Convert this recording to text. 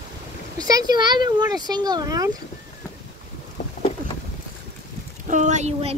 Since you haven't won a single round, I'm gonna let you win.